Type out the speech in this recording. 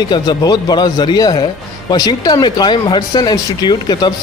का बहुत बड़ा जरिया है। वाशिंगटन में कायम हडसन इंस्टीट्यूट के तरफ।